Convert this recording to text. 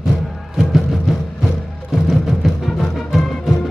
(no speech)